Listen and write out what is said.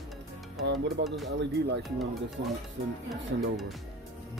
What about those LED lights you wanted to send over?